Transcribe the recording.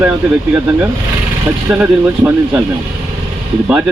అయితే వ్యక్తిగతంగా ఖచ్చితంగా దీని గురించి స్పందించాలి మేము. ఇది బాధ్యత.